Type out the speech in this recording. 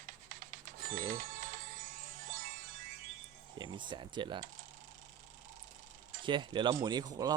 โอเค โอเคมี170,000ละ โอเค เดี๋ยวเราหมุนอีก6รอบ